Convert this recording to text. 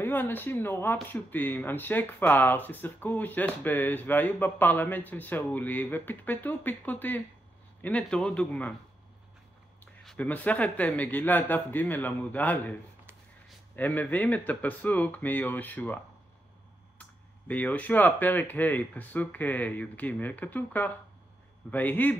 היו אנשים נורא פשוטים, אנשי כפר ששיחקו שש בש והיו בפרלמנט של שאולי ופטפטו פטפוטים. הנה תראו דוגמה. במסכת מגילה דף ג' עמוד א', הם מביאים את הפסוק מיהושע. ביהושע פרק ה' פסוק י"ג כתוב כך: ויהי.